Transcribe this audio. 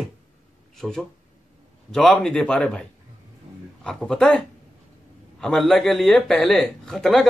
सोचो, जवाब नहीं दे पा रहे भाई। आपको पता है हम अल्लाह के लिए पहले खतना।